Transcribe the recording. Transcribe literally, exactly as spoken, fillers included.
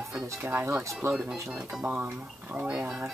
For this guy, he'll explode eventually like a bomb. Oh yeah, I